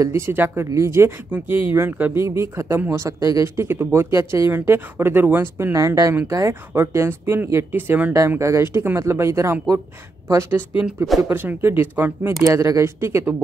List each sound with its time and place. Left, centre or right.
0.0 s speech: right
2.1 s speech: right
3.4 s speech: right
5.8 s speech: right
8.4 s speech: right
11.2 s speech: right
12.4 s speech: right